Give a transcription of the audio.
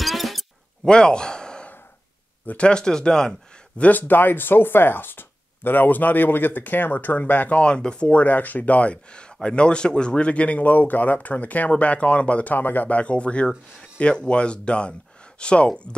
Well, the test is done. This died so fast that I was not able to get the camera turned back on before it actually died. I noticed it was really getting low, got up, turned the camera back on, and by the time I got back over here, it was done. So the